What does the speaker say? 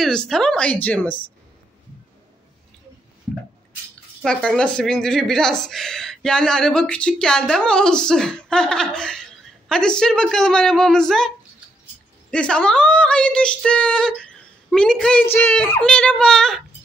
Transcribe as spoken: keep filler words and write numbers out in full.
Tamam mı ayıcığımız? Bak bak nasıl bindiriyor biraz. Yani araba küçük geldi ama olsun. Hadi sür bakalım arabamıza. Neyse ama aa, ayı düştü. Minik ayıcık. Merhaba.